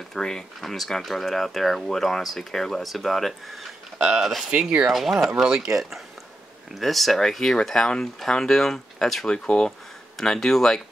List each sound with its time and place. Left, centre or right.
0.1 s speech: centre
5.4 s speech: centre
6.8 s speech: centre